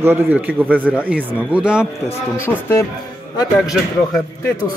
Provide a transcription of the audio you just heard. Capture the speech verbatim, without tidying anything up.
Przygody Wielkiego Wezyra Iznoguda, to jest tom szósty, a także trochę Tytus.